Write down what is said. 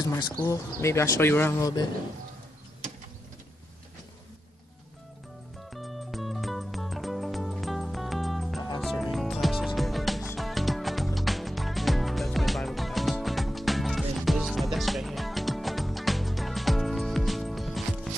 My school. Maybe I'll show you around a little bit. I have certain classes here. And that's my Bible class. And this is my desk right here.